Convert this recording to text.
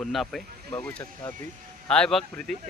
पुन्हा आपण बघू शकता अभि. हाय बघ प्रीती.